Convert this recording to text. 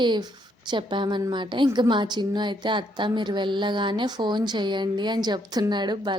చెప్పామన్నమాట. ఇంకా మా చిన్ను అయితే అత్త మీరు వెళ్ళగానే ఫోన్ చేయండి అని చెప్తున్నాడు.